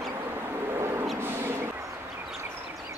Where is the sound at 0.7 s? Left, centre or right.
Right.